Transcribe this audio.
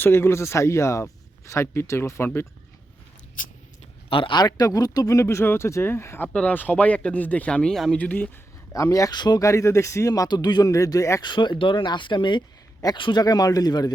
এগুলো হচ্ছে সাইড পিট, এগুলো ফ্রন্ট পিট। আর আরেকটা গুরুত্বপূর্ণ বিষয় হচ্ছে যে আপনারা সবাই একটা জিনিস দেখি, আমি 100 গাড়িতে দেখছি মাত্র দুইজন, যে 100 ধরেন আজকে আমি 100 জায়গায় মাল ডেলিভারি।